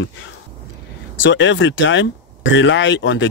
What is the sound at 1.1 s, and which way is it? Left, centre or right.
Speech, left.